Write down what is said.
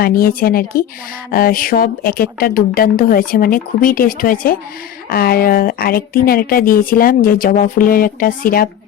বানিয়েছেন আর কি। সব এক একটা দুর্দান্ত হয়েছে, মানে খুবই টেস্ট হয়েছে। আর আরেকদিন আরেকটা দিয়েছিলাম যে জবা ফুলের একটা সিরাপ।